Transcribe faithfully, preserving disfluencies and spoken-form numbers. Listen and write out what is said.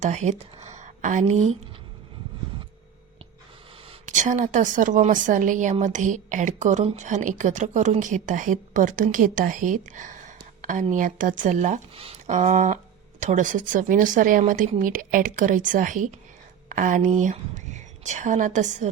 आहेत आणि छान आता सर्व मसाले यामध्ये ॲड करून छान एकत्र करून घेत आहेत, परतून घेत आहेत. आणि आता चला, थोडंसं चवीनुसार यामध्ये मीठ ॲड करायचं आहे आणि छान आता सर्व.